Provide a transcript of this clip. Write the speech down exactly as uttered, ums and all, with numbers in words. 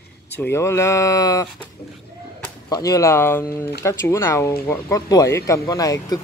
Chủ yếu là gọi như là các chú nào gọi có tuổi cầm con này cực.